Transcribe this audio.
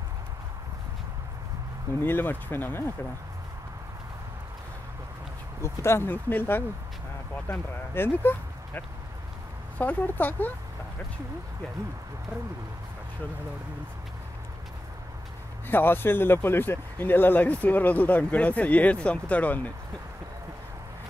నువ్వు నీళ్ళు మర్చిపోయినామే అక్కడ. ఉప్పు తాగు, ఉప్పు నీళ్ళు తాగు. పోతాను రా. ఎందుకు? సాల్ట్ వాటర్ తాగు. తాగొచ్చు కానీ వాటర్ ఎందుకు? ఫ్రెష్. ఆస్ట్రేలియాలో పొల్యూషన్, ఇండియాలో లాగా సూపర్ వదులుతా అనుకున్నా, ఏడు చంపుతాడు అన్ని.